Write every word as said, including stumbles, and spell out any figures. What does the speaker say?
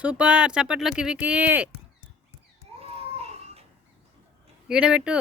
Super, చప్పట్లు కివికి. ఈడబెట్టు.